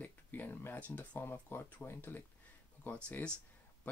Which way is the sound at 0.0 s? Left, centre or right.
Left.